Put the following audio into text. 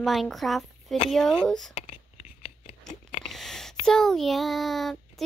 Minecraft videos. So yeah.